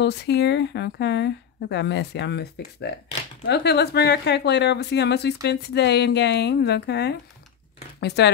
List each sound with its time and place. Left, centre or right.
0.0 s speech: left